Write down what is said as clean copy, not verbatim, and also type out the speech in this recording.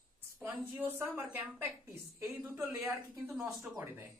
Spongiosum আর ক্যাম্প্যাক্টিস এই দুটো লেয়ারকে কিন্তু নষ্ট করে দেয়।